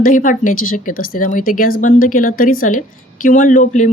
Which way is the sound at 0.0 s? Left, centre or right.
Left.